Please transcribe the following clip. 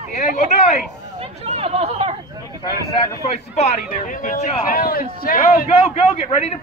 The angle, nice! Good job, R. Trying to sacrifice the body there. Good job. Go, go, go. Get ready to